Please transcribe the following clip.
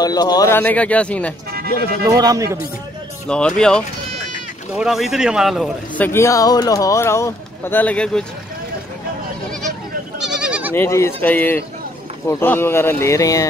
लाहौर आने का क्या सीन है? लाहौर हम नहीं कभी। लाहौर भी आओ। लाहौर आओ, इधर ही हमारा लाहौर है। सगियां आओ, लाहौर आओ, पता लगे कुछ। नहीं जी, इसका ये फोटोज वगैरह ले रहे हैं।